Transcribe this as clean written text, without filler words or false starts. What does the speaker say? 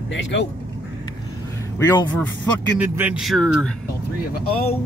Let's go. We going for a fucking adventure. All three of us. Oh.